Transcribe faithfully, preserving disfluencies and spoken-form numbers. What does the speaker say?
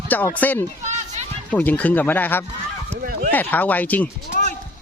จะออกเส้น โอ้ยังคึงกลับมาได้ครับ แม่เท้าไวจริง